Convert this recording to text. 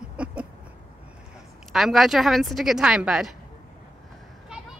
I'm glad you're having such a good time, bud.